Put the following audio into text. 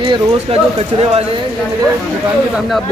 ये रोज़ का जो कचरे वाले हैं, ये मेरे दुकान के सामने आप।